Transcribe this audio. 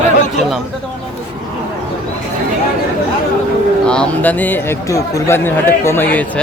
দেখছিলাম আমদানি একটু কুরবানির হাটে কমে গিয়েছে।